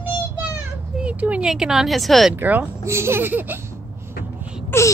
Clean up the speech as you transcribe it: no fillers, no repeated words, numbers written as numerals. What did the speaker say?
What are you doing yanking on his hood, girl?